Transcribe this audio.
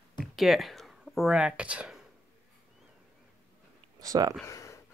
Get wrecked. What's up?